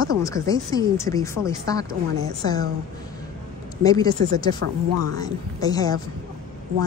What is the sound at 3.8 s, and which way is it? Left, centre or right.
Speech, centre.